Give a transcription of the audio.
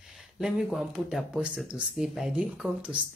Let me go and put Apostle to sleep. I didn't come to sleep.